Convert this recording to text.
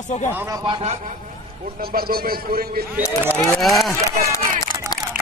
भावना पाठक court number 2 पे scoring के लिए। बढ़िया।